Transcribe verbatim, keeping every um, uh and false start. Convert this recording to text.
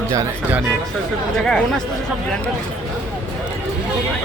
জানি জানি। ফোন আসতেছে সব ব্র্যান্ডের।